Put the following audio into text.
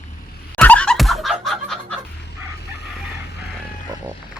Ayan po.